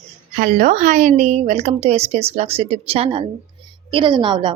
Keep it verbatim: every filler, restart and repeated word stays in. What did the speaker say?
Hello, hi అండి, welcome to S P S vlogs YouTube channel. ఈరోజు నా vlog.